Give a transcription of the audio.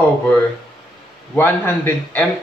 Over 100